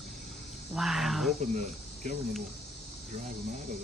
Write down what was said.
Wow. I'm hoping the government will drive them out of